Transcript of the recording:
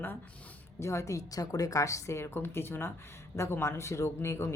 না যে হয়তো ইচ্ছা করে কাশছে, এরকম কিছু না। দেখো, মানুষের রোগ নিয়ে কেউ।